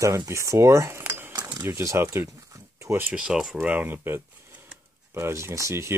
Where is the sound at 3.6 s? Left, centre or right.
Right.